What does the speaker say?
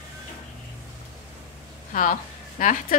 好，来这。